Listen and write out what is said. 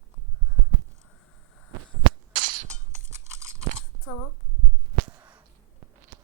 Tamam.